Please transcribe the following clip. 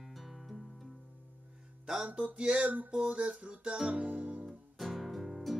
Tanto tiempo disfrutamos.